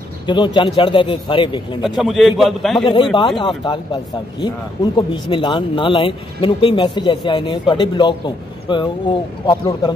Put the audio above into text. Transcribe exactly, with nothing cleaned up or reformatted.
ਜਦੋਂ ਚੰਨ ਚੜ੍ਹਦਾ ਹੈ ਤੇ ਸਾਰੇ ਵੇਖ ਲੈਂਦੇ। अच्छा, मुझे एक बात बताएं, एक मिनट, मगर रही बात एक मिनट। आफ्ताब इकबाल साहब की, उनको बीच में ला ना लाएं। ਮੈਨੂੰ ਕਈ ਮੈਸੇਜ ਐਸੇ ਆਏ ਨੇ ਤੁਹਾਡੇ ਬਲੌਗ ਤੋਂ, ਅ, ਉਹ ਅਪਲੋਡ ਕਰਨ।